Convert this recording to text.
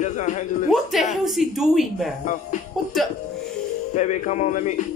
What the hell is he doing, man? What the? Baby, come on, let me.